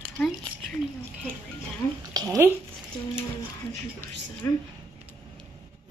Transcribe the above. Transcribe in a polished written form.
Mine's turning okay right now. Okay. Still not 100%.